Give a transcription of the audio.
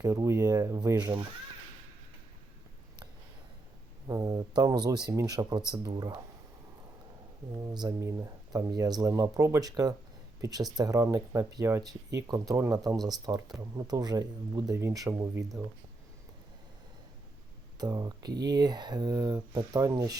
Керує вижим. Там зовсім інша процедура заміни. Там є зливна пробочка під шестигранник на 5 і контрольна там за стартером. Ну, то вже буде в іншому відео. Так, і питання.